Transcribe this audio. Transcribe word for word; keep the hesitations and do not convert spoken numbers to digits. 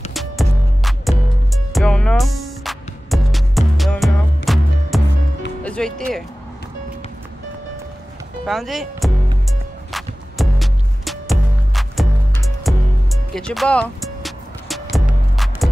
You don't know? You don't know? It's right there. Found it? Get your ball.